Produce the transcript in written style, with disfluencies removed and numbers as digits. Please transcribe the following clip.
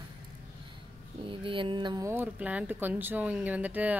இது என்னமோ ஒரு பிளான்ட் கொஞ்சம் இங்கே வந்துட்டு.